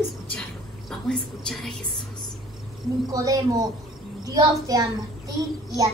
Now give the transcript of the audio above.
Escucharlo. Vamos a escuchar a Jesús. Nicodemo, Dios te ama a ti y a